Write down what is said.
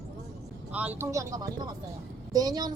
아, 유통기한 이거 많이 남았어요. 내년.